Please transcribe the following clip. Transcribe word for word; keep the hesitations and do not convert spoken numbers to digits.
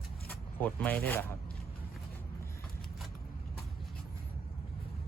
โคตรไม่ได้เหรอครับ